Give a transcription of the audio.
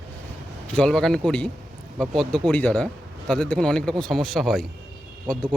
জলবাগান করি বা পদ্ম করি যারা, তাদের দেখুন অনেক রকম সমস্যা হয় পদ্ম।